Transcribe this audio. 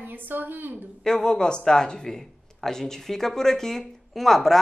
Sorrindo. Eu vou gostar de ver. A gente fica por aqui. Um abraço.